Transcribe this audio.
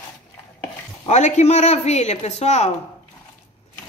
Olha que maravilha, pessoal.